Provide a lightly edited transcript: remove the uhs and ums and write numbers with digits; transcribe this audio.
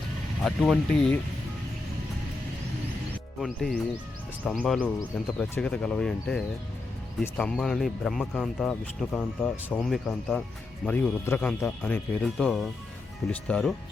అటువంటి స్తంభాలు ఎంత ప్రత్యేకత గలవి అంటే ఈ స్తంభాలని బ్రహ్మకాంత, విష్ణుకాంత, సౌమ్యకాంత మరియు రుద్రకాంత అనే పేర్లతో పిలుస్తారు.